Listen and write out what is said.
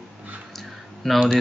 Now